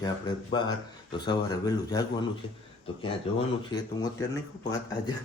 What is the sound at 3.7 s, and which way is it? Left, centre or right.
Speech, centre.